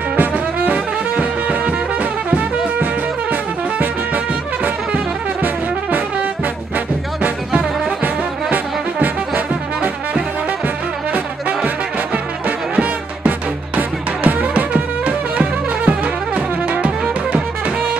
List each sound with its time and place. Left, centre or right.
0.6 s brass instrument: right
5.4 s brass instrument: right
12.4 s music: right